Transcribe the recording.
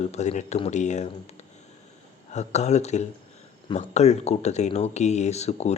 18 முடிய. அக்காலத்தில் மக்கள் கூட்டத்தை நோக்கி இயேசு.